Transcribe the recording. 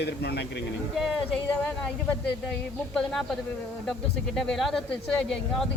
நினைக்கிறீங்க நீங்கள்? இங்கே செய்தவன் நான் 20, 30, 40 டாக்டர்ஸு கிட்ட வேலை, அதை சர்ஜரிங்க அது.